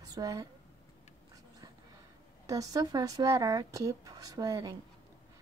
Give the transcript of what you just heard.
The super sweater keep sweating.